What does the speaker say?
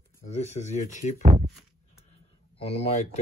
This is your chip on my